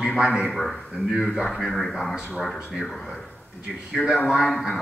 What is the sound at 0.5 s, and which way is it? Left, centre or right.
A man's voice, centre.